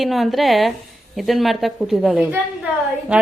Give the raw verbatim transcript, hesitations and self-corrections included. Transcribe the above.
ಏನು ಅಂದರೆ ಇದನ್ನ ಮಾಡ್ತಾ ಕೂತಿದ್ದಾಳೆ ಇವ್ಳು. ಇದೊಂದು.